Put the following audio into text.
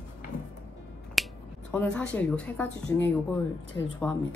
저는 사실 이 세 가지 중에 이걸 제일 좋아합니다.